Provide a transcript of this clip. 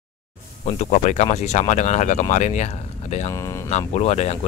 Untuk paprika masih sama dengan harga kemarin ya, ada yang 60, ada yang